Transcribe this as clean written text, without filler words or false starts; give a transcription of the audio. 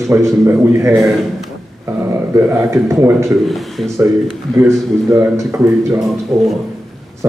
Legislation that we had that I can point to and say this was done to create jobs or.